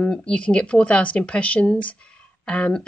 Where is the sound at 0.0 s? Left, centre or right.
Centre.